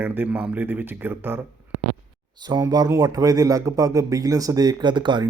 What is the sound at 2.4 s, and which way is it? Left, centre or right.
A man's voice, centre.